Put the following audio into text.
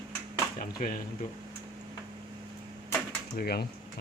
จำช่วยนะดู เหลือง